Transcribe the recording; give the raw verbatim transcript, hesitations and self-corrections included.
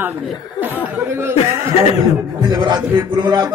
रात्री कुलमला।